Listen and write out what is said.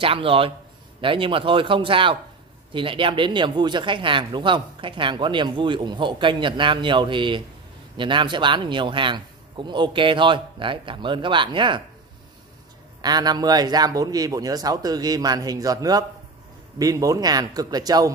Rồi. Đấy, nhưng mà thôi không sao, thì lại đem đến niềm vui cho khách hàng đúng không? Khách hàng có niềm vui ủng hộ kênh Nhật Nam nhiều thì Nhật Nam sẽ bán được nhiều hàng, cũng ok thôi. Đấy, cảm ơn các bạn nhé. A50 RAM 4GB, bộ nhớ 64GB, màn hình giọt nước, pin 4000, cực là trâu.